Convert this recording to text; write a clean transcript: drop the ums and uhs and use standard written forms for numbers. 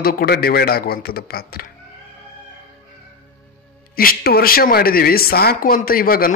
ಕೂಡ ಡಿವೈಡ್ ಆಗುವಂಥದ್ದು ಪಾತ್ರ. ಇಷ್ಟು ವರ್ಷ ಮಾಡಿದೀವಿ ಸಾಕು ಅಂತ ಇವಾಗ.